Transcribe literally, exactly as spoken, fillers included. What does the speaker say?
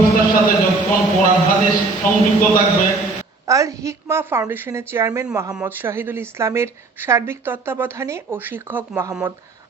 ব্যবস্থার সাথে যখন কোরআন হাদিস সংযুক্ত থাকবে। আল হিকমা ফাউন্ডেশনের চেয়ারম্যান মোহাম্মদ শহীদুল ইসলামের সার্বিক তত্ত্বাবধানে ও শিক্ষক মোহাম্মদ।